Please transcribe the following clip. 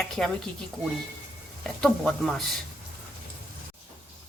দেখে আমি কি কি করি, এত বদমাস।